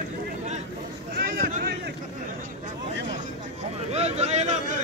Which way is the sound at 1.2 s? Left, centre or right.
Right.